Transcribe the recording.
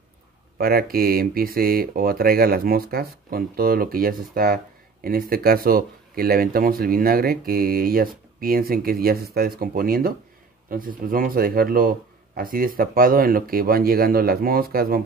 para que empiece o atraiga las moscas con todo lo que ya se está, en este caso que le aventamos el vinagre, que ellas piensen que ya se está descomponiendo. Entonces pues vamos a dejarlo así destapado en lo que van llegando las moscas, van.